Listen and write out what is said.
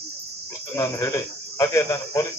ಇಷ್ಟು ನಾನು ಹೇಳಿ, ಹಾಗೆ ನಾನು ಪೊಲೀಸ್.